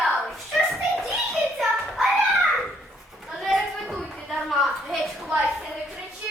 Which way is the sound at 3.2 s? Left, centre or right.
Centre.